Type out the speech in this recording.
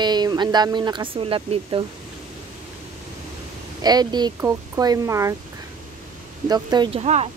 Ang daming nakasulat dito. Eddie Kokoy Mark. Dr. Jaha.